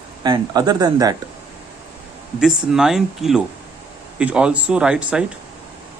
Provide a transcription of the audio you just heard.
And other than that, this 9 kilo is also right side.